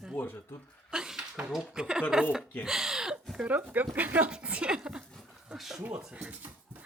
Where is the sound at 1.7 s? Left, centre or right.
Centre.